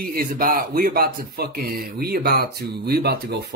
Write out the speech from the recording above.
We about to go.